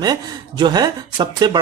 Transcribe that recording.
में जो है सबसे बड़ा।